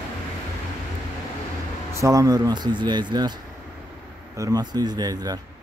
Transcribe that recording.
Salam hörmətli izləyicilər. Hörmətli izləyicilər.